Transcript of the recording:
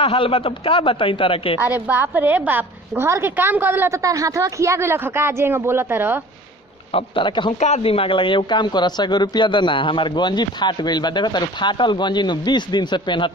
हाल बा तब का बताई तारा के। अरे बाप रे बाप, घर के काम कर देला त तार हाथवा खिया गइल खका जेंग बोलत रह। अब तारा के हम का दिमाग लगे, एगो काम कर, 100 रुपया देना, हमार गंजी फाट गइल बा। देखो तारू फाटल गंजी नु 20 दिन से पेनहत।